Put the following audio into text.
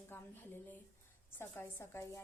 काम झालेलं आहे सकाळी सकाळी.